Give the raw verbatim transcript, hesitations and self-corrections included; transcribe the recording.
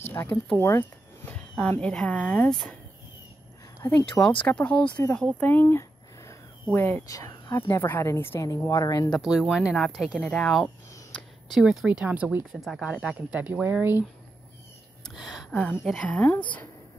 Back and forth. Um, it has, I think, twelve scupper holes through the whole thing, which I've never had any standing water in the blue one, and I've taken it out two or three times a week since I got it back in February. Um, it has